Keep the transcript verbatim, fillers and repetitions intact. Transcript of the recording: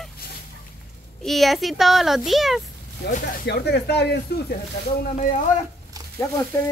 Y así todos los días. Si ahorita, si ahorita que estaba bien sucia, se tardó una media hora, ya cuando esté bien.